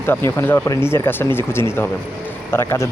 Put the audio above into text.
আপনি ওখানে যাওয়ার পরে নিজের কাজটা নিজে খুঁজে নিতে হবে। তারা কাজের।